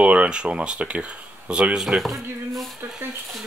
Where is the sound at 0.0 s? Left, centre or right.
Right.